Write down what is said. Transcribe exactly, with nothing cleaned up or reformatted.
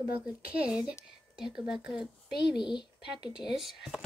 Toca Boca Kid, Toca Boca Baby packages.